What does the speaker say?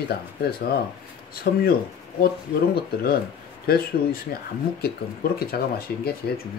그래서 섬유, 옷 이런 것들은 될 수 있으면 안 묻게끔 그렇게 작업하시는 게 제일 중요합니다.